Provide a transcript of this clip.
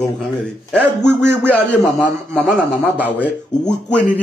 Ọvbokhan mwẹ rre. Ẹ gui gui gui a rhie mama, mama na mama ba wẹ, uwu ikue ni rhie.